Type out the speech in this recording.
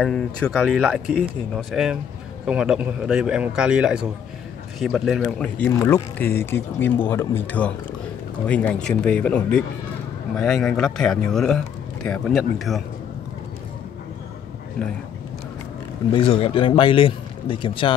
Anh chưa kali lại kỹ thì nó sẽ không hoạt động thôi. Ở đây em có kali lại rồi. Khi bật lên em cũng để im một lúc thì cái gimbal hoạt động bình thường, có hình ảnh truyền về vẫn ổn định. Máy anh có lắp thẻ nhớ nữa, thẻ vẫn nhận bình thường. Đây. Còn bây giờ em tiến hành bay lên để kiểm tra.